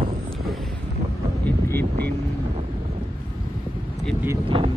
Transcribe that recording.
8:18 8:18.